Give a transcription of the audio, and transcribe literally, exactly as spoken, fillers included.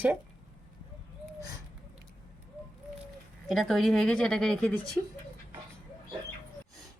এটা তৈরি হয়ে গেছে, এটাকে রেখে দিচ্ছি।